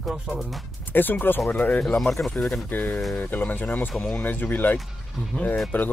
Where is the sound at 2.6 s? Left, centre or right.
Left.